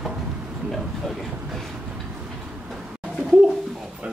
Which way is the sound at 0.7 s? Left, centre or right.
Centre.